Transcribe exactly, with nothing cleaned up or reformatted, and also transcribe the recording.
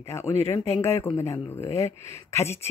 오늘은 벵갈 고무나무의 가지치기.